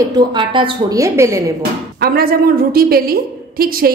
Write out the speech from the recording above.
একটু আটা ছড়িয়ে বেলে নেব। আমরা যেমন রুটি বেলি ঠিক সেই।